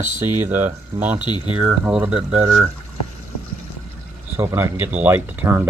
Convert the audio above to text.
See the Monty here a little bit better. Just hoping I can get the light to turn